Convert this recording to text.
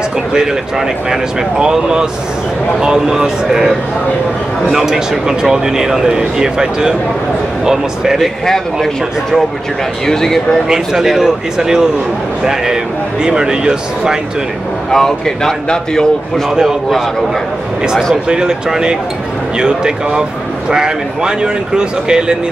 Complete electronic management, almost no mixture control you need on the EFI2. Almost FADEC. You have a mixture control, but you're not using it very much. It's a little dimmer that you just fine tune it. Oh, okay. Not the old push pull rod. Okay. It's completely electronic. You take off, climb, and when you're in cruise, okay, let me